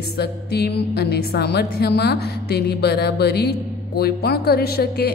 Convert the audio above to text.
શક્તિ અને સામર્થ્યમાં તેની બરાબરી કોઈ પણ કરી શકે.